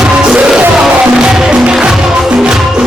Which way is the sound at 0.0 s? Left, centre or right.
Centre.